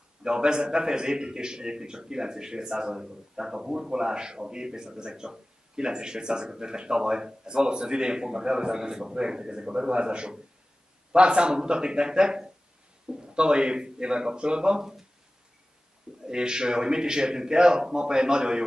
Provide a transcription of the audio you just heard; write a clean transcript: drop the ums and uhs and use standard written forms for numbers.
De a befejező építés egyébként csak 9,5%-ot. Tehát a burkolás, a gépészet, ezek csak 9,5%-ot vettek tavaly. Ez valószínűleg az idén fognak realizálni ezek a projektek, ezek a beruházások. Pár számot mutatnék nektek a tavalyi évvel kapcsolatban, és hogy mit is értünk el. A MAPEI nagyon jó.